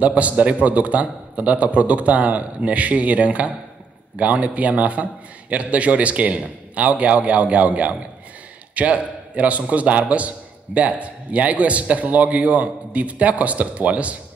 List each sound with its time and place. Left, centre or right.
0.0 s a man's voice: right